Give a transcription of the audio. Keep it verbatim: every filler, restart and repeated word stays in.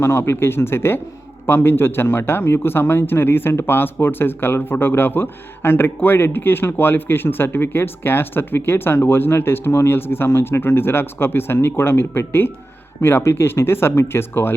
మనం అప్లికేషన్స్ అయితే పంపించవచ్చు అనమాట. మీకు సంబంధించిన recent passport size colour photograph and required educational qualification certificates, caste certificates and original టెస్టిమోనియల్స్కి సంబంధించినటువంటి జిరాక్స్ కాపీస్ అన్నీ కూడా మీరు పెట్టి మీరు అప్లికేషన్ అయితే సబ్మిట్ చేసుకోవాలి.